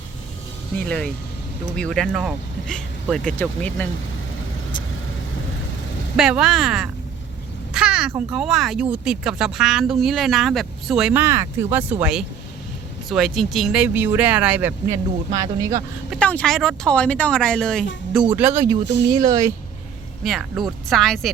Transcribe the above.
นี่เลย ดูวิวด้านนอก เปิดกระจกนิดนึง แบบว่าท่าของเขาอะอยู่ติดกับสะพานตรงนี้เลยนะ แบบสวยมากถือว่าสวย สวยจริง ๆ ได้วิวได้อะไรแบบเนี่ยดูดมาตรงนี้ก็ไม่ต้องใช้รถทอยไม่ต้องอะไรเลย ดูดแล้วก็อยู่ตรงนี้เลย เนี่ย ดูดทรายเสร็จ